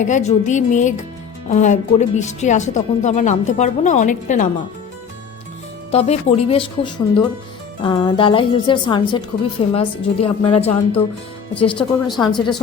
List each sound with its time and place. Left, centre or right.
0.0 s speech: left
5.9 s speech: left
11.8 s a woman's voice: centre